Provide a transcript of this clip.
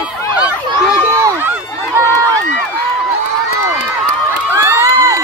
Sige!